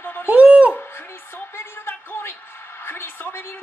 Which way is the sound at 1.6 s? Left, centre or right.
Left.